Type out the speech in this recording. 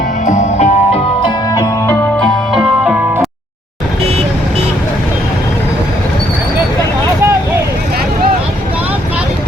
(no speech)